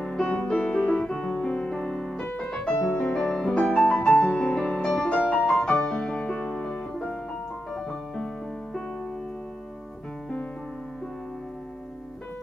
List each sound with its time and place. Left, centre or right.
0.0 s music: centre
4.8 s music: centre